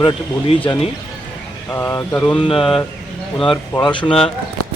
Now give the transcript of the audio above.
বলেই জানি, কারণ ওনার পড়াশোনা।